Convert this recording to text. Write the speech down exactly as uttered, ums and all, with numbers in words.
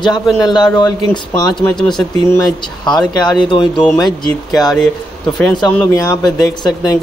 जहां पे नेल्लाई royal Kings पाँच मैच में से तीन मैच हार के आ रही है, तो वहीं दो मैच जीत के आ रही है। तो फ्रेंड्स हम लोग यहाँ पे देख सकते हैं।